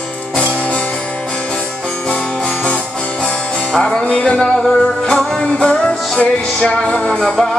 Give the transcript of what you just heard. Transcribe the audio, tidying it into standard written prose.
I don't need another conversation about.